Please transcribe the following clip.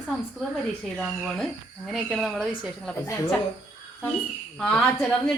സംസ്കൃതം പരീക്ഷ എഴുതാൻ പോവാണ്. അങ്ങനെയൊക്കെയാണ് നമ്മുടെ വിശേഷങ്ങൾ. അപ്പൊ ഞാൻ ആ ചിലറിഞ്ഞിട്ട്.